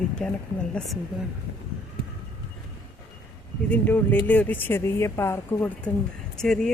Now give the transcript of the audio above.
ഇരിക്കാനൊക്കെ നല്ല സുഖമാണ്. ഇതിന്റെ ഉള്ളിൽ ഒരു ചെറിയ പാർക്ക് കൊടുത്തിട്ടുണ്ട്. ചെറിയ.